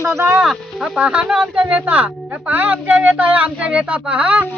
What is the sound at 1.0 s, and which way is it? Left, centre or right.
Speech, right.